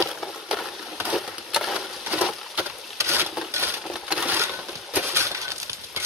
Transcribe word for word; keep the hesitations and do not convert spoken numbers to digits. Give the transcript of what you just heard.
(no speech)